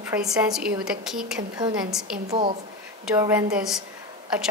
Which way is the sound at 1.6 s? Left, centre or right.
Centre.